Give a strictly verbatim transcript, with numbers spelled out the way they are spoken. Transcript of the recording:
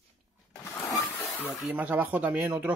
Y aquí más abajo también otro.